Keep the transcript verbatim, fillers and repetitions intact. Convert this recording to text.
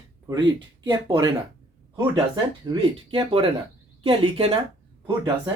read? কে পড়ে না? Who doesn't read? কে পড়ে না? কে লিখে না? Who doesn't.